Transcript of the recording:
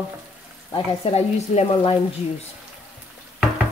Like I said, I use lemon lime juice.